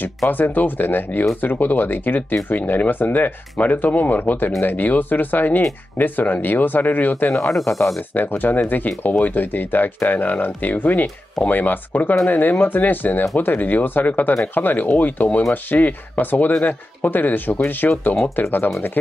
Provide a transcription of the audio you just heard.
10% オフでね、利用することができるっていう風になりますんで、マリオットボンボイのホテルね、利用する際に、レストラン利用される予定のある方はですね、こちらね、ぜひ覚えておいていただきたいな、なんていう風に思います。これからね、年末年始でね、ホテル利用される方ね、かなり多いと思いますし、そこでね、ホテルで食事しようって思ってる方もね、結